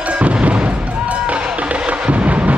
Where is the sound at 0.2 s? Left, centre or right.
Right.